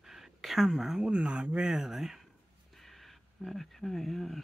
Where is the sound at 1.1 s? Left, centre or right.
Right.